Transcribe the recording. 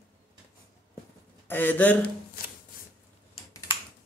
Either.